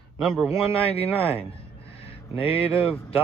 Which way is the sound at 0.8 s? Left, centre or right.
Centre.